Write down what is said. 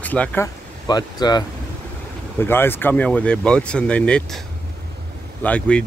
Lekker, but the guys come here with their boats and they net like we